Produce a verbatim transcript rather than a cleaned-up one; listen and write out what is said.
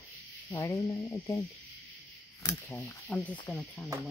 Friday night, I think. Okay, I'm just gonna kind of